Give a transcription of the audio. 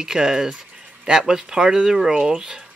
Because that was part of the rules.